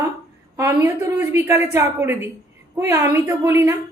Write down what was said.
আমিও তো রোজ বিকালে চা করে দিই, কই আমি তো বলি না।